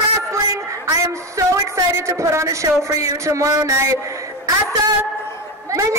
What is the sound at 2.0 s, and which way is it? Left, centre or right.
Speech, right.